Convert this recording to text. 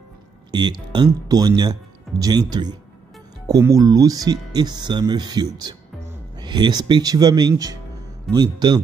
E Antonia Gentry como Lucy e Summerfield, respectivamente. No entanto,